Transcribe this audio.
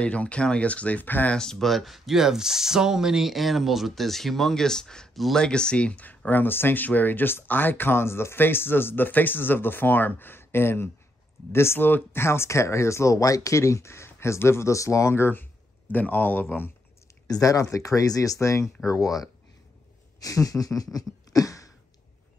They don't count, I guess, because they've passed, but you have so many animals with this humongous legacy around the sanctuary, just icons, the faces of the farm. And this little house cat right here, this little white kitty, has lived with us longer than all of them. Is that not the craziest thing or what?